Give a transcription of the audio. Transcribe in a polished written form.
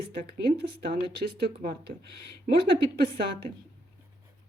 Чиста квінта стане чистою квартою. Можна підписати.